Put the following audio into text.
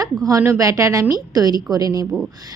ঘন ব্যাটার আমি তৈরি করে নেব।